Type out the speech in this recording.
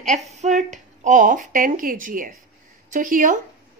Effort of 10 kgf. So here